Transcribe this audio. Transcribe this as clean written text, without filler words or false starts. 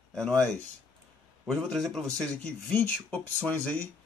É nóis! Hoje eu vou trazer para vocês aqui 20 opções aí.